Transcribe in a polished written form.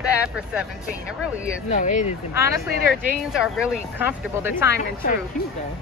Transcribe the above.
Bad for 17. It really is. No, it isn't. Honestly, their jeans are really comfortable. The time and true. Cute, though.